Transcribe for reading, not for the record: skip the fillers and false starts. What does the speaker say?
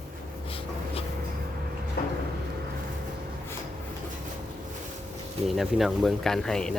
นี่นะพี่น้องเบิ่งการให้นะ